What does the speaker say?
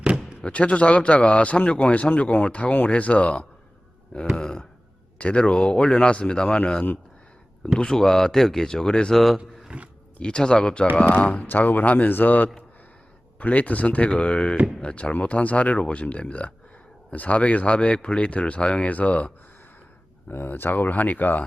최초 작업자가 360에 360을 타공을 해서 제대로 올려놨습니다만은 누수가 되었겠죠. 그래서 2차 작업자가 작업을 하면서 플레이트 선택을 잘못한 사례로 보시면 됩니다. 400에 400 플레이트를 사용해서 작업을 하니까.